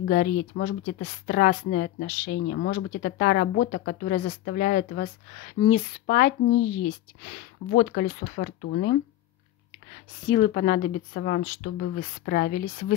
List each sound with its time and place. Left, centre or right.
0.0 s speech: left
10.2 s speech: left